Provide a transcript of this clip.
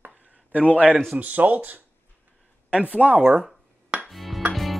Then we'll add in some salt and flour.